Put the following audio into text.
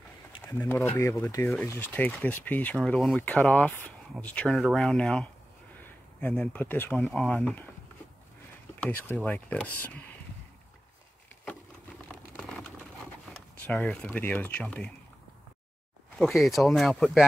And then what I'll be able to do is just take this piece, remember the one we cut off? I'll just turn it around now and then put this one on basically like this. Sorry if the video is jumpy. Okay, it's all now put back.